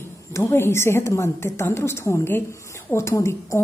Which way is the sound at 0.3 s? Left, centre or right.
Left.